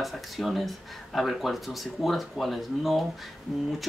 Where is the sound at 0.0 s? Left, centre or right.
Centre.